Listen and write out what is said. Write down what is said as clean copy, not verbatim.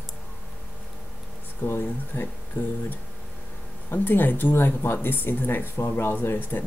Scrolling is quite good. One thing I do like about this Internet Explorer browser is that